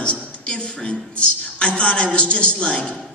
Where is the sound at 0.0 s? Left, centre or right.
Left.